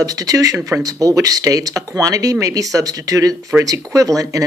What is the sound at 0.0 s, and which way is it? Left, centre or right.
Speech, right.